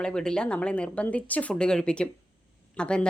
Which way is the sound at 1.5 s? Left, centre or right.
Centre.